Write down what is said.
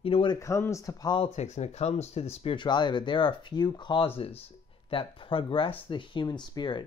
You know, when it comes to politics and it comes to the spirituality of it, there are few causes that progress the human spirit.